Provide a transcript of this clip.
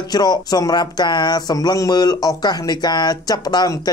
ច្រកសម្រាប់ការសម្លឹងមើលឱកាសនៃការចាប់ផ្ដើមកិច្ច។